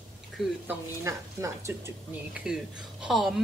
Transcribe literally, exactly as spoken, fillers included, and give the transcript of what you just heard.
คือตรงนี้นะณจุดจุดนี้คือหอม